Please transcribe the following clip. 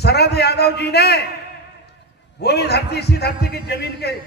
शरद यादव जी ने वो भी धरती, इसी धरती की जमीन के।